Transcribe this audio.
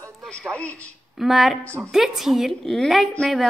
Maar dit hier lijkt mij wel.